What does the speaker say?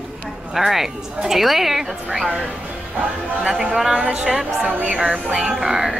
All right, see you later. That's right. Nothing going on on the ship, so we are playing cards.